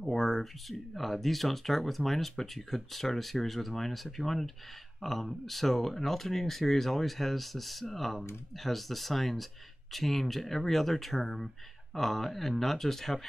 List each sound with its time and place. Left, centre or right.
0.0 s speech: centre